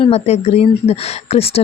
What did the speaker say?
ಮತ್ತು green crystal.